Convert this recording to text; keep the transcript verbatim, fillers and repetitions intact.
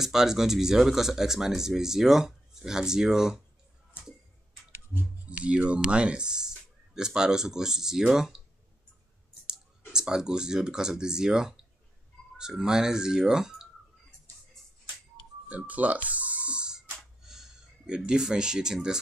This part is going to be zero because of x minus zero is zero. So we have zero, zero minus. This part also goes to zero. This part goes to zero because of the zero. So minus zero, then plus. We are differentiating this.